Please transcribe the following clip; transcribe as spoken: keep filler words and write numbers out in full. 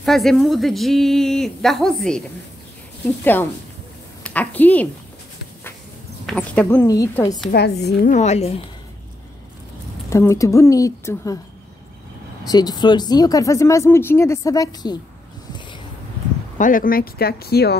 Fazer muda de, da roseira. Então, aqui, aqui tá bonito, ó, esse vasinho, olha. Tá muito bonito, ó. Cheio de florzinha. Eu quero fazer mais mudinha dessa daqui. Olha como é que tá aqui, ó.